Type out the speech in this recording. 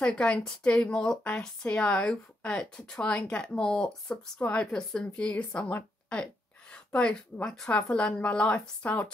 going to do more SEO to try and get more subscribers and views on my both my travel and my lifestyle.